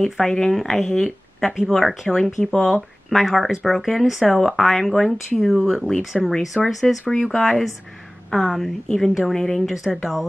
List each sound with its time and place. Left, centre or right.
0.0 s speech: centre